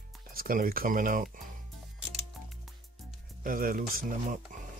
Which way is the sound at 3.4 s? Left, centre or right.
Right.